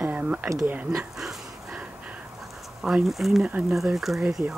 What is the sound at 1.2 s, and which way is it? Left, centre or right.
Dog, centre.